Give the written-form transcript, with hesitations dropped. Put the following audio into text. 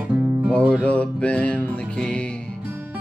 Moored up in the quay.